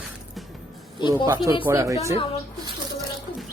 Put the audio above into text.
পুরো পাথর করা হয়েছে। আমার খুব ছোটবেলা খুব।